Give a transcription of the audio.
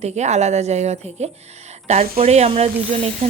থেকে, আলাদা জায়গা থেকে। তারপরে আমরা দুজন এখানে।